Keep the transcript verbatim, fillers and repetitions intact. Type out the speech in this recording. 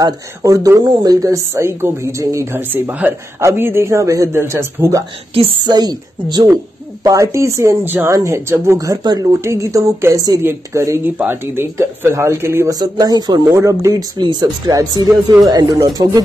और दोनों मिलकर सई को भेजेंगे घर से बाहर। अब ये देखना बेहद दिलचस्प होगा कि सई जो पार्टी से अनजान है, जब वो घर पर लौटेगी तो वो कैसे रिएक्ट करेगी पार्टी देखकर। फिलहाल के लिए बस उतना ही। For more updates please subscribe Serial Fever and do not forget.